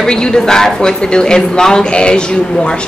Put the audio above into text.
You desire for it to do, as long as you moisturize.